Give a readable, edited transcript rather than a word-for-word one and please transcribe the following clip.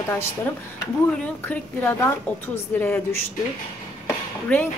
Arkadaşlarım. Bu ürün 40 liradan 30 liraya düştü. Renk